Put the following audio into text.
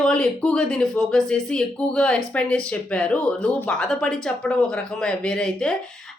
వాళ్ళు ఎక్కువగా దీన్ని ఫోకస్ చేసి ఎక్కువగా ఎక్స్పాండ్ చేసి చెప్పారు. నువ్వు బాధపడి చెప్పడం ఒక రకమైన వేరే అయితే,